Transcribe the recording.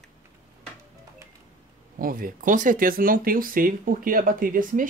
Vamos ver. Com certeza não tem o save porque a bateria se mexeu.